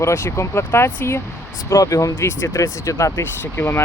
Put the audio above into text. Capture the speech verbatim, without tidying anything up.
Хорошій комплектації з пробігом двісті тридцять одна тисяча кілометрів.